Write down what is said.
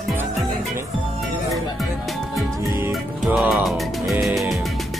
Jigol.